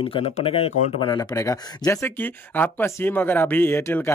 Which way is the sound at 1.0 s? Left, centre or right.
Left.